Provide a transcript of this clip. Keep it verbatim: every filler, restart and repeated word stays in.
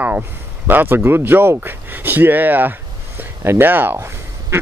That's a good joke. Yeah. And now,